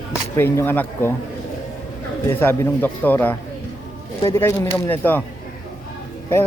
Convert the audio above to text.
Sprain yung anak ko. Kaya sabi nung doktora, pwede kayong uminom nito. Kaya